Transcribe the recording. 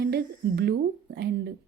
And blue and.